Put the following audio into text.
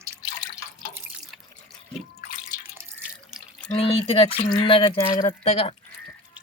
నీట్గా చిన్నగా జాగ్రత్తగా.